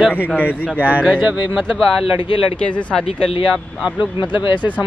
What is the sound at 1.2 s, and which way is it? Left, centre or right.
Speech, right.